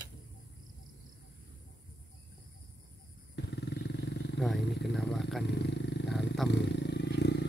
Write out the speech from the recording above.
Nah, ini kena makan ini, hantam ini.